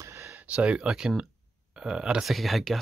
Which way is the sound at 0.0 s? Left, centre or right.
Right.